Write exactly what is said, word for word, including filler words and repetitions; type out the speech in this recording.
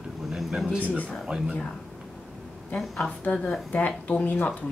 And then Benoxin the This is uh, ointment. Yeah. Then after the, that told me not to.